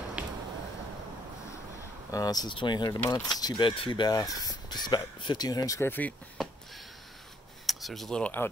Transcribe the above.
This is $2,800 a month. It's 2 bed, 2 bath, just about 1,500 square feet. So there's a little